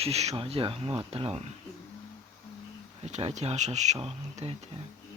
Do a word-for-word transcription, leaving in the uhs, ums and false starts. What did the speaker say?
Chỉ sợ giờ ngọt ta lòng. Hãy trả cho sợ sợ thế thế.